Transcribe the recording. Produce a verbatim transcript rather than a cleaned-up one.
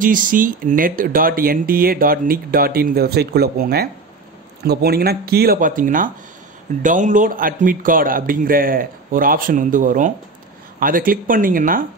U G C net dot N T A dot nic dot in இந்த வெப்சைட்குள்ளே போங்க. அங்கே போனீங்கன்னா கீழே பார்த்தீங்கன்னா download admit card அப்படிங்கிற ஒரு ஆப்ஷன் வந்து வரும். அதை கிளிக் பண்ணிங்கன்னா.